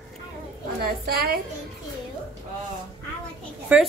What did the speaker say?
On that side. Thank you. I will take it. First.